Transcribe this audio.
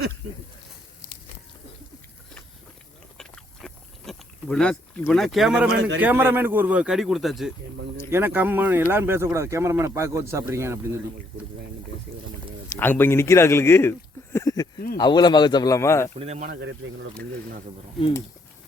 இப்போ நான் கேமராமேனுக்கு ஒரு கடி கொடுத்தாச்சு. ஏன்னா கம்மன் எல்லாரும் பேசக்கூடாது, கேமராமேனை பார்க்க வச்சு சாப்பிட்றீங்க அப்படின்னு சொல்லி. அங்கே இங்கே நிற்கிறாங்களுக்கு அவங்களாம் பார்க்க சாப்பிடலாமா? புனிதமான காரியத்தில் எங்களோட பங்கு இருக்குன்னு ஆசைப்படுறோம். ம்.